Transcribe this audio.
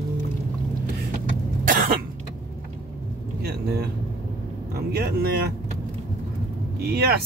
Getting there. I'm getting there. Yes!